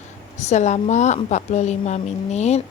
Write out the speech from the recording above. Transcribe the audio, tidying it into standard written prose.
Selama 45 minit.